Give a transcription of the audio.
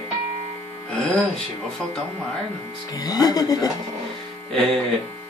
Ah, chegou a faltar um ar, né? Que barbaridade.